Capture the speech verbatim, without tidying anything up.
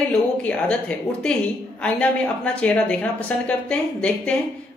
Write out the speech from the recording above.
लोगों की आदत है उठते ही आईना में अपना चेहरा देखना पसंद करते हैं, देखते हैं।